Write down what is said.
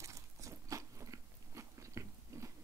(no speech)